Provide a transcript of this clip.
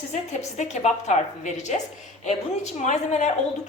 Size tepside kebap tarifi vereceğiz. Bunun için malzemeler oldukça